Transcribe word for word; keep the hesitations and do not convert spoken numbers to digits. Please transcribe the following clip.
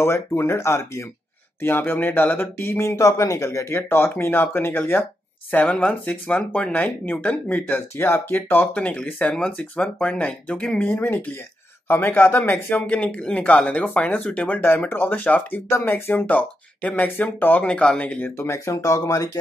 हुआ है two hundred R P M. तो यहाँ पे हमने डाला तो टी मीन तो आपका निकल गया, ठीक है, टॉर्क मीन आपका निकल गया seven one six one point nine newton metre, ठीक है। आपकी ये टॉर्क तो निकल गई seven one six one point nine, जो कि मीन में निकली है। हमें कहा था मैक्सिमम के निक, निकालना है। देखो find suitable diameter of the shaft if the maximum torque, ठीक है, मैक्सिमम टॉर्क निकालने के लिए, तो मैक्सिमम टॉर्क हमारी क्या